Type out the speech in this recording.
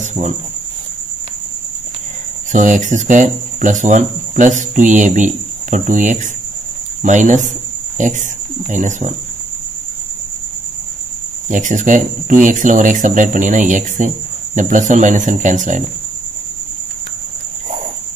1. So x square plus 1 plus 2ab, இப்போ 2x minus x minus 1. X square 2x ல ஒரு x separate பண்ணினா x, இந்த plus 1 minus 1 cancel ஆகிடும்.